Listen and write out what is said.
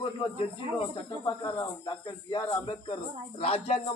కోర్టులో జడ్జిలో చట్టం ప్రకారం డాక్టర్ బిఆర్ అంబేద్కర్ రాజ్యాంగం.